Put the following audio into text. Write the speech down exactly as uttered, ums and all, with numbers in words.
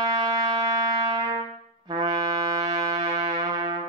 (no speech)